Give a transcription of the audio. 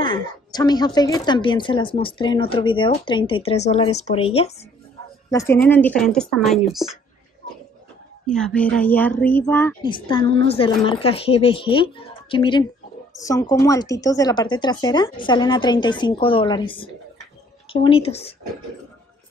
Tommy Hilfiger también se las mostré en otro video, $33 por ellas. Las tienen en diferentes tamaños. Y a ver, ahí arriba están unos de la marca GBG, que miren, son como altitos de la parte trasera, salen a $35. Qué bonitos.